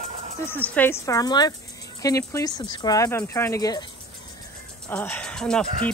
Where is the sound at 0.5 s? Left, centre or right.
Centre.